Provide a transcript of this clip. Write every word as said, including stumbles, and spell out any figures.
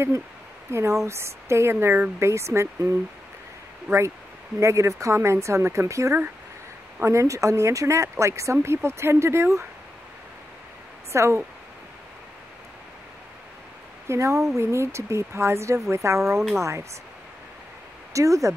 Didn't, you know, stay in their basement and write negative comments on the computer, on, in- on the internet, like some people tend to do. So, you know, we need to be positive with our own lives. Do the